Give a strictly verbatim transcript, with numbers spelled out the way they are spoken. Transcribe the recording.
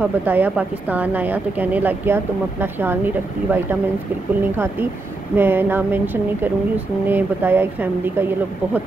बताया, पाकिस्तान आया तो कहने लग गया, तुम अपना ख्याल नहीं रखती, विटामिन्स बिल्कुल नहीं खाती। मैं नाम मेंशन नहीं करूँगी। उसने बताया एक फैमिली का, ये लोग बहुत।